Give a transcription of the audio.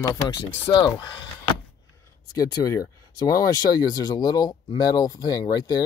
Malfunctioning. So let's get to it here. So what I want to show you is there's a little metal thing right there.